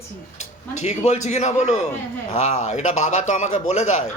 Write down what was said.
মানে ঠিক বলছি কিনা বলুন? হ্যাঁ, হ্যাঁ, এটা বাবা তো আমাকে বলে দেয়।